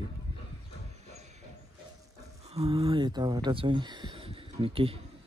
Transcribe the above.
यताबाट चाहिँ निकै।